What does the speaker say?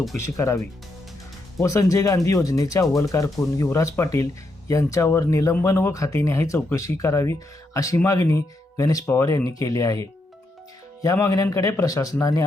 चौकशी करावी व संजय गांधी योजनेचे अव्वल कारकून युवराज पाटील यांच्यावर निलंबन व खातेनिहाय चौकशी करावी, अशी मागणी गणेश पवार यांनी केली आहे. या मागण्यांकडे प्रशासनाने.